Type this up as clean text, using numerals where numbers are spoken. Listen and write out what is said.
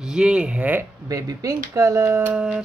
ये है baby pink colour.